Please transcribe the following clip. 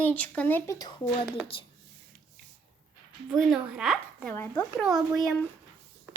Ничка не підходить. Виноград давай попробуємо.